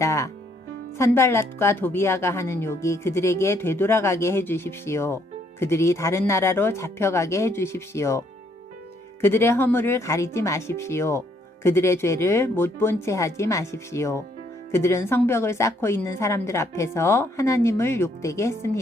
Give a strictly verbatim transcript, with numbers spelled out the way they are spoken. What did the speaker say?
산발랏과 도비야가 하는 욕이 그들에게 되돌아가게 해주십시오. 그들이 다른 나라로 잡혀가게 해주십시오. 그들의 허물을 가리지 마십시오. 그들의 죄를 못 본 채 하지 마십시오. 그들은 성벽을 쌓고 있는 사람들 앞에서 하나님을 욕되게 했습니다.